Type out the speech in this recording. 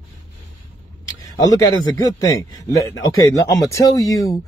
I look at it as a good thing. Okay, I'm going to tell you.